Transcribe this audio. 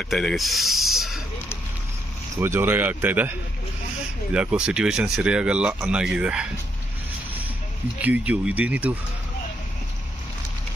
ಆಗ್ತಾ ಇದೆ ಗೈಸ್, ತುಂಬ ಜೋರಾಗಿ ಆಗ್ತಾ ಇದೆ. ಇದ್ಯಾಕೋ ಸಿಚುವೇಶನ್ ಸರಿಯಾಗಲ್ಲ ಅನ್ನಾಗಿದೆ. ಅಯ್ಯಯ್ಯೋ, ಇದೇನಿದು?